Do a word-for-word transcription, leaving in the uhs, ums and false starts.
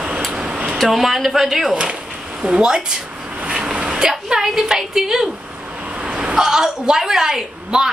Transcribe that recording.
Don't mind if I do. What? Don't mind if I do. Uh, why would I mind?